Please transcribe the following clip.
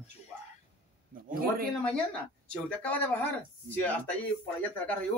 No. Igual que en la mañana. Si usted acaba de bajar, si hasta allí, por allá te la carro.